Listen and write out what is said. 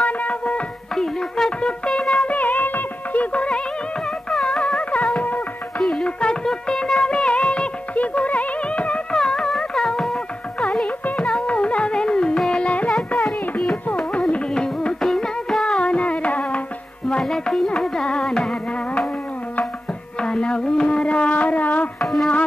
చిలుక చుట్టిన వేలి చిగురైన సాగవు, చిలుక చుట్టిన వేలి చిగురైన సాగవు, కలిసి నవ్వుల వెన్నెలల కరిగిపోనీవు చిన్నదానరా వలచిన దానరా కనవునరారా నా.